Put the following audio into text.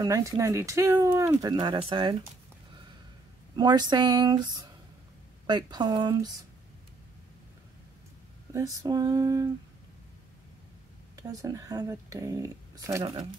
From 1992, I'm putting that aside. More sayings, like poems. This one doesn't have a date, so I don't know.